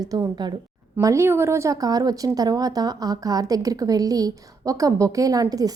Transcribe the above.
వెళ్తూ ఉంటాడు. మళ్ళీ ఒకరోజు ఆ కారు వచ్చిన తర్వాత ఆ కార్ దగ్గరికి వెళ్ళి ఒక బొకే లాంటిది.